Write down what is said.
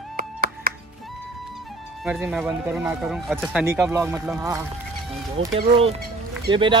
मर्जी मैं बंद करूँ ना करूँ। अच्छा सनी का ब्लॉग मतलब। हाँ। ओके ब्रो, ये बेटा।